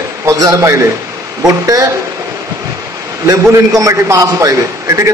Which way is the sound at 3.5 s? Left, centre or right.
Right.